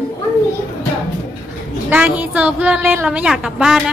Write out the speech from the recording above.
ดาฮีเจอเพื่อนเล่นแล้วไม่อยากกลับบ้านนะ